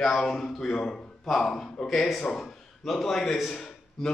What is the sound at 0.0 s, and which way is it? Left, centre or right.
Speech, centre.